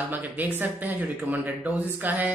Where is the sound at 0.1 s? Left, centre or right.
Right.